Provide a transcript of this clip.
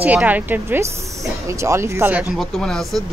এটা আরেকটা ড্রেস, ওই যে অলিভ কালার এখন বর্তমানে আছে।